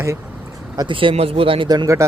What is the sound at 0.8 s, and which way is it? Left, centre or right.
Speech, right.